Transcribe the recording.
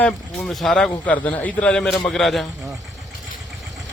سارا کجھ کر دینا۔ ایدھر آ جا، میرے مگر آ جا۔ ہاں۔